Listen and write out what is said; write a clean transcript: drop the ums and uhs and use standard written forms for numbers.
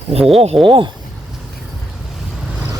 โอ้โหโห